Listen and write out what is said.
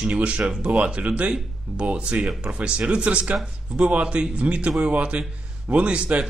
Лише вбивати людей, бо це є професія рицарська, вбивати, вміти воювати. Вони сідають.